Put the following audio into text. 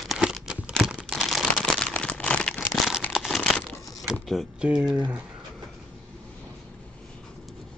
Put that there.